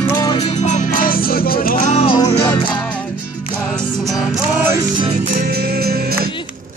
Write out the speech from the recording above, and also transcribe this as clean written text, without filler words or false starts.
Dass man euch.